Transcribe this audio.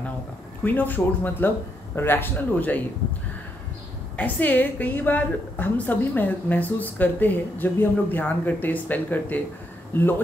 होगा। Queen of swords मतलब rational हो जाइए। ऐसे कई बार हम सभी महसूस करते हैं जब भी हम लोग ध्यान करते हैं, स्पेल करते हैं।